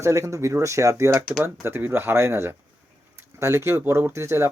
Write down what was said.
চাইলে কিন্তু ভিডিওটা শেয়ার দিয়ে রাখতে পারেন, যাতে ভিডিওটা হারায় না যায়। তাহলে কি হবে, পরবর্তীতে চাইলে।